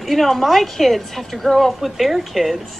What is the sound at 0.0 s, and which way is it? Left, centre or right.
A woman's voice, centre.